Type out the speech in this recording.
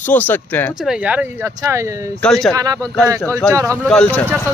सोच सकते हैं। कुछ नहीं यार, अच्छा है, कल्चर खाना बनता है, कल्चर हम लोग कल्चर।